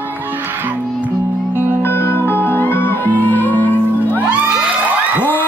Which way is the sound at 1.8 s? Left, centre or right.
Left.